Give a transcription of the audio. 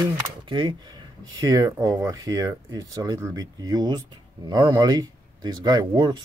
Okay, here over here it's a little bit used. Normally this guy works.